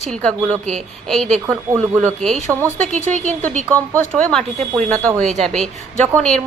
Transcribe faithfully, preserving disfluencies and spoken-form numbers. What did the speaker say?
ছিলকাগুলোকে, এই দেখুন উলগুলোকে, এই সমস্ত কিছুই কিন্তু ডিকম্পোস্ট হয়ে মাটিতে পরিণত হয়ে যাবে যখন এর।